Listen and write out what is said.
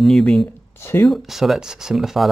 Nubene 2. So let's simplify